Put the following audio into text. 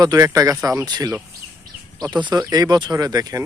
দু একটা গাছে আম ছিল, অথচ এই বছরে দেখেন।